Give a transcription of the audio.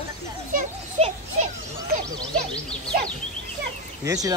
ஏசியில்.